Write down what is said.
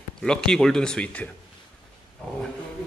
럭키 골든 스위트.